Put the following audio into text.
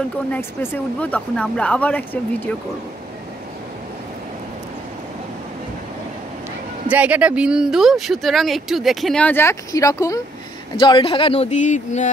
কন্যা এক্সপ্রেসে উঠবো তখন আমরা আবার একটা ভিডিও করব। জায়গাটা বিন্দু, সুতরাং একটু দেখে নেওয়া যাক কীরকম। জলঢাকা নদী।